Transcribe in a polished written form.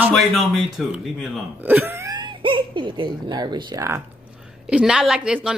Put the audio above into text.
I'm waiting on me too. Leave me alone. He's nervous, y'all. It's not like it's going.